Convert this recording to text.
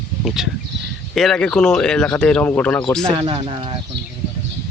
আচ্ছা, এর আগে কোনো এলাকাতে এরকম ঘটনা ঘটছে? না না না না, এখন কোনো ঘটনা নেই।